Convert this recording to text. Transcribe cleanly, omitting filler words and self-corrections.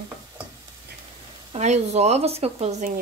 Aí os ovos que eu cozinhei.